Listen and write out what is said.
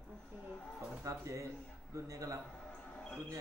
โอเค ขอบคุณครับเจ๊รุ่นนี้กำลัง รุ่นเนี้ย